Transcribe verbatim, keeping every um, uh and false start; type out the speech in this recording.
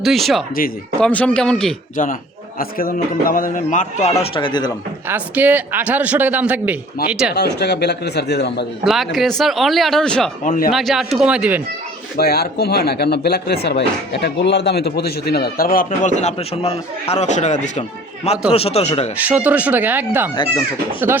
দুইশো। জি জি। কম সম কেমন কি? জানা আজকে জন্য কোনো দাম নেই, মাত্র আঠারোশো টাকা দিয়ে দিলাম। আজকে আঠারোশো টাকা দাম থাকবে এটা। আঠারোশো টাকা ব্ল্যাক রেসার দিয়ে দিলাম ভাই। Black racer only আঠারোশো? Only। না যে আর একটু কমাই দিবেন? ভাই আর কম হয় না, কারণ ব্ল্যাক রেসার ভাই একটা গোল্লার দামই তো পঁচিশশো তিন হাজার। তারপর আপনি বলছেন আপনার সম্মান আরো একশো টাকা ডিসকাউন্ট, মাত্র সতেরোশো টাকা। সতেরোশো টাকা একদম। একদম সতেরোশো। তো।